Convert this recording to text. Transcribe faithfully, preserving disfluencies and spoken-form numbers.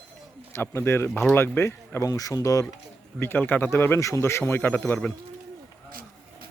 আপনাদের ভালো লাগবে এবং সুন্দর বিকাল কাটাতে পারবেন, সুন্দর সময় কাটাতে পারবেন।